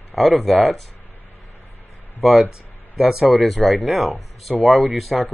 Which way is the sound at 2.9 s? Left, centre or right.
Centre.